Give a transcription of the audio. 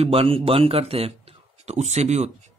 Burn करते हैं तो उससे भी।